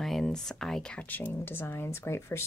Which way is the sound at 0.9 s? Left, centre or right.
Left.